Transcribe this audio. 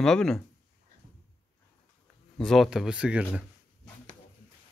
Nima buni? Zoti bu sigirni.